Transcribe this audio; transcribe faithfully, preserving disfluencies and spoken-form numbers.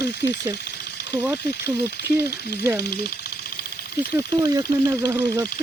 Пройтися, ховати чолобки в землю. Після того, як мене загроза.